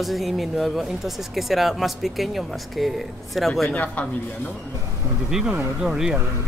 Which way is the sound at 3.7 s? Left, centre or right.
Centre.